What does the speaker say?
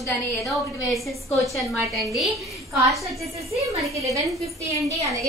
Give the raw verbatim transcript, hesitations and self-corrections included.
కానీ ఏదో ఒకటి వేసేసుకోవచ్చు అనమాట అండి. కాస్ట్ వచ్చేసేసి మనకి లెవెన్ ఫిఫ్టీ అండి. అలాగే.